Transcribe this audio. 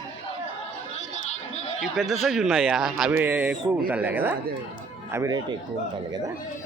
ఇవి పెద్ద సైజు ఉన్నాయా? అవి ఎక్కువ ఉంటాయిలే కదా, అవి రేటు ఎక్కువ ఉంటాయి కదా.